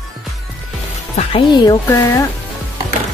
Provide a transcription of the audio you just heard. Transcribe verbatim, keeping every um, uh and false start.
Vải thì ok á.